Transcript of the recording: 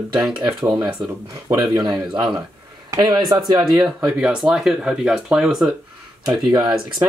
Dank F2L method, or whatever your name is, I don't know. Anyways, that's the idea. Hope you guys like it. Hope you guys play with it. Hope you guys expand.